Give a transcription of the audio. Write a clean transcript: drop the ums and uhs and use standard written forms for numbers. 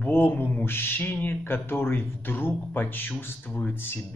Любому мужчине, который вдруг почувствует себя.